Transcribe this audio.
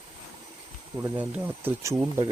ഇവിടെ ഞാൻ രാത്രി ചൂണ്ട.